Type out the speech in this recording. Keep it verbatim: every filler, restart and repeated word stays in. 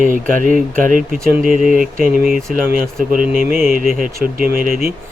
গাড়ির গাড়ির পিছন দিয়ে একটা এনিমি গেছিলো, আমি আস্তে করে নেমে এর হেডশট দিয়ে মেরে দিই।